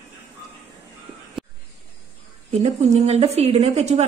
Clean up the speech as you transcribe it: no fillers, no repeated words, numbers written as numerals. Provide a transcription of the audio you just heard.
പിന്നെ കുഞ്ഞുങ്ങളുടെ ഫീഡിനെ പറ്റി.